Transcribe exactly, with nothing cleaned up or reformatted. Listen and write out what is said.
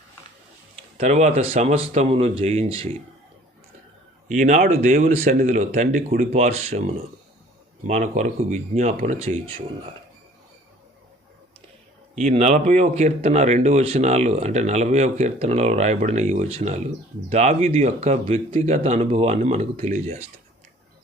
తరువాత సమస్తమును జయించి ఈనాడు దేవుని సన్నిధిలో తండ్రి కుడిపార్శ్వమును మన కొరకు విజ్ఞాపన చేయుచు ఉన్నారు. ఈ నలభయో కీర్తన రెండు వచనాలు, అంటే నలభయో కీర్తనలో రాయబడిన ఈ వచనాలు దావీదు యొక్క వ్యక్తిగత అనుభవాన్ని మనకు తెలియజేస్తాయి.